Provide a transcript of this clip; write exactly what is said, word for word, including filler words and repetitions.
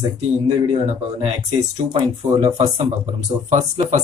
சக்தி. இந்த வீடியோவில் என்ன பார்க்கணும்னா exercise two point ஃபோரில் ஃபர்ஸ்ட் சம் பார்க்க போகிறோம். ஸோ ஃபர்ஸ்ட்ல ஃபர்ஸ்ட்.